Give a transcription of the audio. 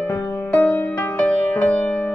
(no speech)